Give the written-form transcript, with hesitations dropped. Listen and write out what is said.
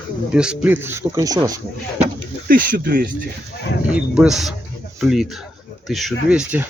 Без плит. Сколько еще раз? 1200. И без плит 1200.